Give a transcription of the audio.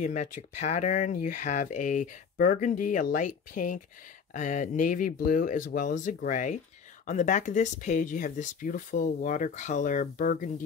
Geometric pattern. You have a burgundy, a light pink, a navy blue, as well as a gray. On the back of this page, you have this beautiful watercolor burgundy.